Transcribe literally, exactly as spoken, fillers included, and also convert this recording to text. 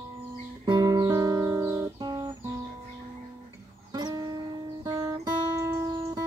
(no speech)